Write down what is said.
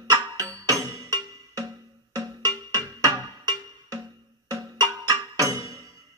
(no speech)